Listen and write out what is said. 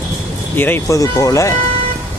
இறைப்பது போல.